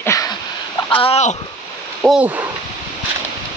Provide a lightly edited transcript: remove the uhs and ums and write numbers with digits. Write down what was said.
Ow! Oh!